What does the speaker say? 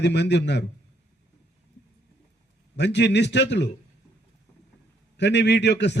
మంది ఉన్నారు, మంచి నిష్ఠతులు. కానీ వీటి యొక్క